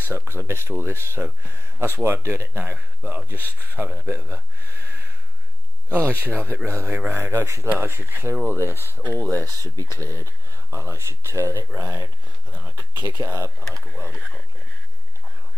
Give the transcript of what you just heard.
Up because I missed all this, so that's why I'm doing it now. But I'm just having a bit of a, oh, I should have it the other way round. I should clear all this. All this should be cleared, and I should turn it round, and then I could kick it up and I could weld it properly.